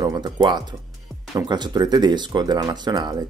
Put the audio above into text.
94. È un calciatore tedesco della nazionale.